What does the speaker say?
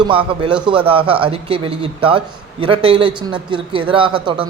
விலகுவதாக அறிக்கை வெளியிட்டால் இரட்டை இலை சின்னத்திற்கு எதிராக தொடர்ந்த.